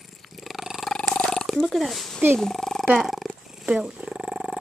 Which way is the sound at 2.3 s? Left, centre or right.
Centre.